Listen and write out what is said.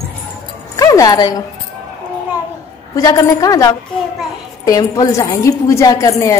कहाँ जा रहे हो पूजा करने? कहाँ जाओ? टेम्पल जाएंगी पूजा करने।